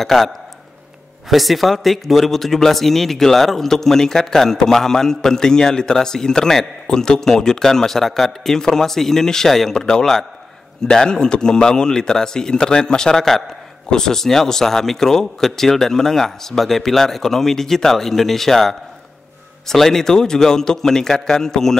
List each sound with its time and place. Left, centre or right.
0.0 s a man's voice: centre
1.3 s speech: centre